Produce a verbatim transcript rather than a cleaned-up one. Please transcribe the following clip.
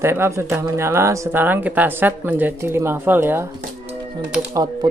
Step up sudah menyala, sekarang kita set menjadi lima volt ya untuk output.